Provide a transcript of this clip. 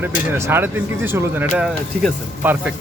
এটা বেশি না, 3.5 কেজি 16 জন, এটা ঠিক আছে, পারফেক্ট।